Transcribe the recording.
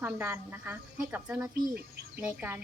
ความดันนะคะ ให้กับเจ้าหน้าที่ในการ